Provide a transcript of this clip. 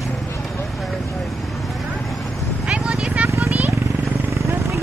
I will do that for me.